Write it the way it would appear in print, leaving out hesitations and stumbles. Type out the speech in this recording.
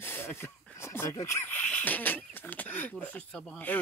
İlk vuruş sabaha.